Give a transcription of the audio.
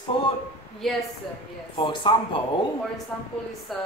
Food? Yes, sir. Yes. For example? For example, is.